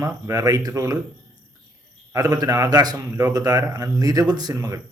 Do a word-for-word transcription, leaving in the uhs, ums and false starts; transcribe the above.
Variety role, അതുപോലെ തന്നെ ആകാശം, ലോകതാര, അങ്ങനെ നിരവധി സിനിമകൾ.